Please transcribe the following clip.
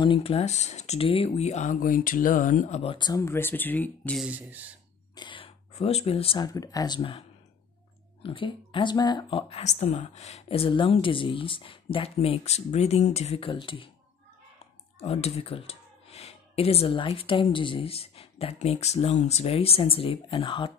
Morning class. Today we are going to learn about some respiratory diseases. First we'll start with asthma. Okay, asthma or asthma is a lung disease that makes breathing difficulty or difficult. It is a lifetime disease that makes lungs very sensitive and hard.